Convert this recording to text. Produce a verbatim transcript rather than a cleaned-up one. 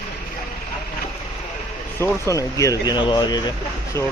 સોળસો ને અગિયાર રૂપિયાનો ભાવ છે. સોળ.